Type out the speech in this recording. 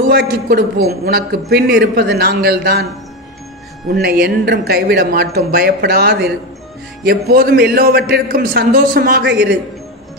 உருவாக்கி கொடுப்போம். உனக்கு பின் இருப்பது நாங்கள்தான். உன்னை என்றும் கைவிட மாட்டோம். பயப்படாதிரு. எப்போதும் எல்லாவற்றிற்கும் சந்தோஷமாக இரு.